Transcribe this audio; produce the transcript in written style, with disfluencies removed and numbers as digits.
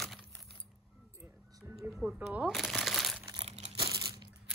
వచ్చింది ఫోటో.